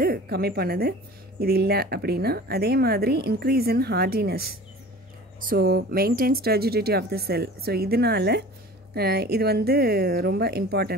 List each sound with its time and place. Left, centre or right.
0.0 s a woman's voice: right